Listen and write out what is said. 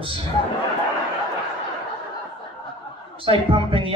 Say pumping the